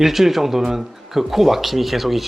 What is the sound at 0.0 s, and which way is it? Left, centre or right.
Speech, centre.